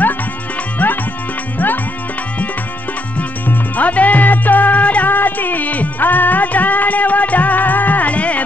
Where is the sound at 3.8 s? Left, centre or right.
Left.